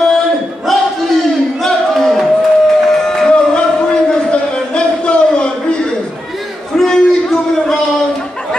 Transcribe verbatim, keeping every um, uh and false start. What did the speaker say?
Ratley, Ratley. Your referee, Mister Ernesto Rodriguez. Three two-minute rounds.